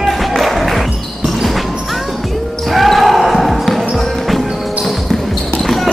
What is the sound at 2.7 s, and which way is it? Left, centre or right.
Basketball bounce, centre.